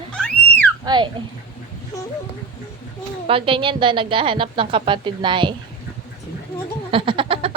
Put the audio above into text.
Ay. Pag ganyan daw, naghahanap ng kapatid na eh.